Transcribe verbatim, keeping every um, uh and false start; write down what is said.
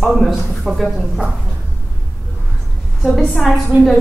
Almost a forgotten craft. So besides window